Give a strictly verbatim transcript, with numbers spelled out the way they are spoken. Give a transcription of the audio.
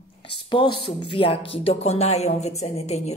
Sposób, w jaki dokonają wyceny tej nieruchomości.